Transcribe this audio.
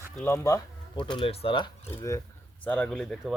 লম্বা পটলের চারা, এই যে চারাগুলি দেখতে।